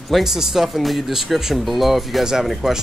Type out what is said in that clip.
Links to stuff in the description below if you guys have any questions.